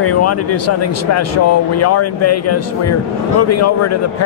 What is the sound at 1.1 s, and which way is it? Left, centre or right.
Speech, left.